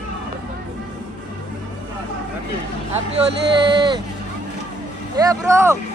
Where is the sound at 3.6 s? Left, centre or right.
Centre.